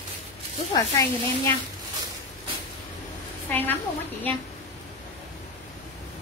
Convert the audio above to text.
Rất là sang giùm em nha. Sang lắm luôn á chị nha.